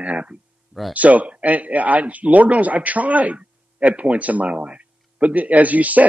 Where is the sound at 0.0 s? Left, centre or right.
Right.